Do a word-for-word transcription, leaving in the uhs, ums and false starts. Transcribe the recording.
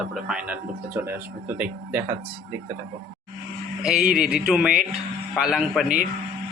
তারপরে ফাইনাল লুকটা চলে আসবে। তো দেখাচ্ছি, দেখতে থাকো। এই ready to made পালাং পনির।